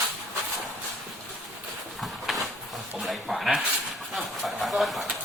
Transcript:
ผมไหลขวานะ ขวาขวาขวาขวา